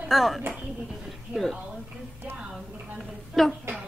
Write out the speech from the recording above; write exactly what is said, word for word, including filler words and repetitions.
Easy to just tear all of this down because none of it is No. structural.